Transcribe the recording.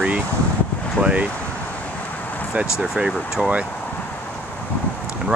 Play, fetch their favorite toy. And